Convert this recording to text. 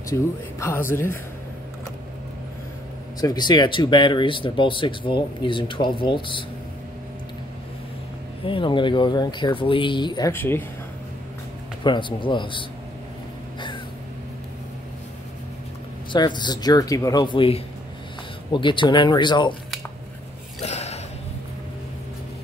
To a positive. So you can see I got two batteries. They're both 6 volt, using 12 volts. And I'm going to go over and carefully, actually, put on some gloves. Sorry if this is jerky, but hopefully we'll get to an end result.